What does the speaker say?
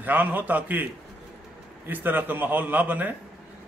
ध्यान हो ताकि इस तरह का माहौल ना बने।